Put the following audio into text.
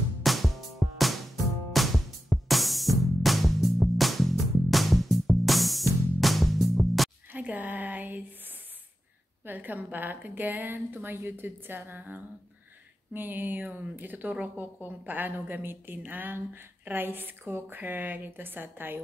Hi guys! Welcome back again to my YouTube channel. Ngayon, ituturo ko kung paano gamitin ang rice cooker dito sa Taiwan.